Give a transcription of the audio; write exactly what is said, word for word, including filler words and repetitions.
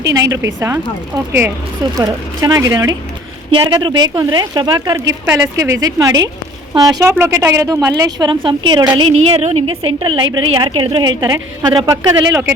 Nine ರುಪೀಸಾ? Okay, super, ಚೆನ್ನಾಗಿದೆ ನೋಡಿ. ಯಾರಿಗಾದ್ರೂ ಬೇಕು ಅಂದರೆ ಪ್ರಭಾಕರ್ ಗಿಫ್ಟ್ ಪ್ಯಾಲೇಸ್ಗೆ ವಿಸಿಟ್ ಮಾಡಿ. ಶಾಪ್ ಲೊಕೇಟ್ ಆಗಿರೋದು ಮಲ್ಲೇಶ್ವರಂ ಸಂಪಿಗೆ ರೋಡಲ್ಲಿ, ನಿಯರು ನಿಮಗೆ ಸೆಂಟ್ರಲ್ ಲೈಬ್ರರಿ ಯಾರು ಕೇಳಿದ್ರು ಹೇಳ್ತಾರೆ. ಅದರ ಪಕ್ಕದಲ್ಲೇ ಲೊಕೇಟ್.